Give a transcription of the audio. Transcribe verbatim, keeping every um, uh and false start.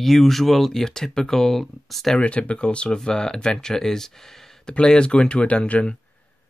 Usual, your typical, stereotypical sort of uh, adventure is the players go into a dungeon.